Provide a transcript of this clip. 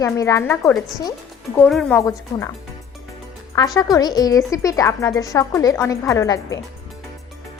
আমি রান্না করেছি গরুর মগজ ভুনা। আশা করি এই রেসিপিটা আপনাদের সকলের অনেক ভালো লাগবে।